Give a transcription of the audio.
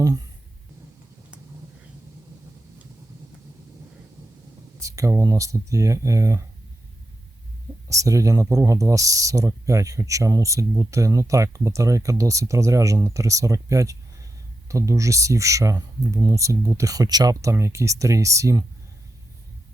Цікаво, у нас тут є середня напруга 2,45, хоча мусить бути, ну так, батарейка досить розряджена, 3,45, то дуже сівша, бо мусить бути хоча б там якісь 3,7.